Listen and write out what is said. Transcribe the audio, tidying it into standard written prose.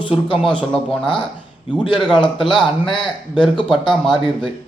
சுருக்கமாக சொல்ல போனால் யூடிஆர் காலத்தில் அண்ணன் பேருக்கு பட்டா மாறிடுது.